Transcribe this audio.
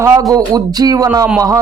ಹಾಗೂ ಉಜ್ಜೀವನ.